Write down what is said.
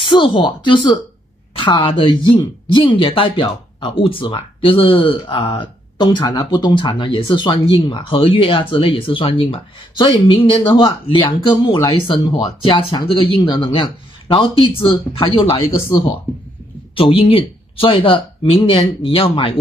巳火就是它的印，印也代表物质嘛，就是动产啊、不动产啊也是算印嘛，合约啊之类也是算印嘛。所以明年的话，两个木来生火，加强这个印的能量，然后地支它又来一个巳火，走印运。所以的明年你要买。